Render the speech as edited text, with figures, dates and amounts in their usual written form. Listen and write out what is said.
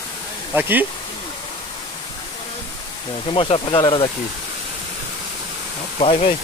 Aqui? É, deixa eu mostrar pra galera daqui. Rapaz, velho.